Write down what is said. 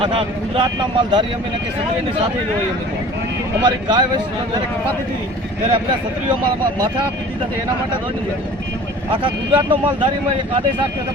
આખા ગુજરાતના માલધારી અમે નક્કી ક્ષત્રિયની સાથે જ હોઈએ. અમે તો અમારી ગાય વંશ જ્યારે કપાતી હતી ત્યારે બધા ક્ષત્રિયો માથા આપી દીધા છે, એના માટે તો આખા ગુજરાતનો માલધારીમાં એક આદેશ આપ્યો છે.